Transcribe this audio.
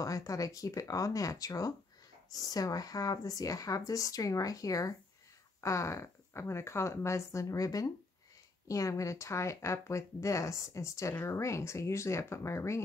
I thought I'd keep it all natural. So I have this string right here. I'm going to call it muslin ribbon, and I'm going to tie it up with this instead of a ring. So usually I put my ring